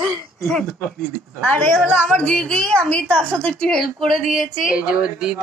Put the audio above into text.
আর এই হলো আমার দিদি, আমি তার সাথে একটু হেল্প করে দিয়েছি। এই যে ওর দিদি।